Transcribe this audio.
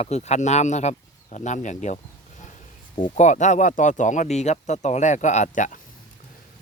คือคั้นน้ำนะครับคั้นน้ำอย่างเดียว ปลูกก็ถ้าว่าตอสองก็ดีครับถ้าตอแรกก็อาจจะ